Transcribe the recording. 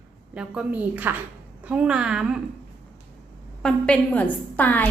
แล้วก็มีค่ะ ห้องน้ำมันเป็นเหมือนสไตล์